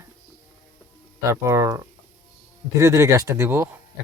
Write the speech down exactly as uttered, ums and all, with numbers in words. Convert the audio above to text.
তারপর ধীরে ধীরে গ্যাসটা দিব।